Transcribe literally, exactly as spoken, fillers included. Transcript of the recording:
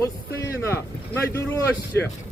Сина, найдорожче.